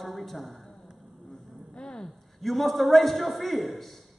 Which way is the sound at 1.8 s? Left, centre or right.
Left.